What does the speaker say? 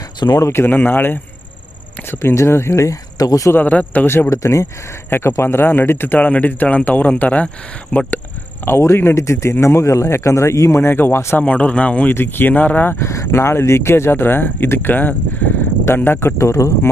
So ನೋಡ್ಬೇಕು ಇದನ್ನು ನಾಳೆ ಸ್ವಲ್ಪ ಇಂಜಿನಿಯರ್ ಹೇಳಿ ತೆಗೆಸೋದಾದ್ರೆ ತೆಗಸೇ ಬಿಡ್ತೀನಿ. ಯಾಕಪ್ಪ ಅಂದ್ರೆ ನಡೀತಿತ್ತಾಳ ನಡೀತಿತ್ತಾಳ ಅಂತ ಅವ್ರು ಅಂತಾರೆ, ಬಟ್ ಅವ್ರಿಗೆ ನಡೀತೈತಿ, ನಮಗಲ್ಲ. ಯಾಕಂದ್ರೆ ಈ ಮನ್ಯಾಗ ವಾಸ ಮಾಡೋರು ನಾವು. ಇದಕ್ಕೆ ಏನಾರ ನಾಳೆ ಲೀಕೇಜ್ ಆದ್ರೆ ಇದಕ್ಕೆ ದಂಡ ಕಟ್ಟೋರು.